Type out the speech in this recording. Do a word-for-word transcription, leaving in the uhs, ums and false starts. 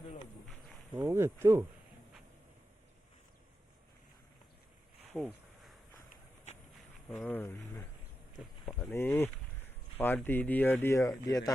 Oh gitu. Oh. Ha, cepat ni. Padi dia dia dia.